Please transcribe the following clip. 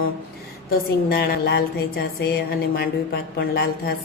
તો સિંગદાણા લાલ થઈ જશે અને માંડવી પાક પણ લાલ થશે.